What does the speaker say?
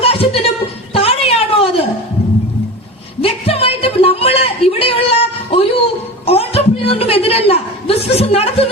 അവകാശത്തിനും താഴെയാണോ അത്? വ്യക്തമായിട്ട് നമ്മള് ഇവിടെയുള്ള ഒരു ഓൺട്രപ്രീനറിനും എതിരല്ല, ബിസിനസ് നടത്തുന്ന.